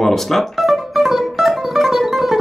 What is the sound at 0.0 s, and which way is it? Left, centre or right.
Music, centre.